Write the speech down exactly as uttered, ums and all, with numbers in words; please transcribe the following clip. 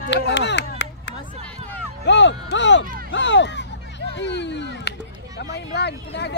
Go, go, go. Ih. Sama Imran kena ada.